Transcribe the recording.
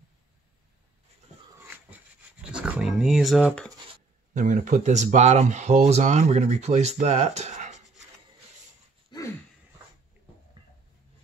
Just clean these up. Then we're going to put this bottom hose on. We're going to replace that.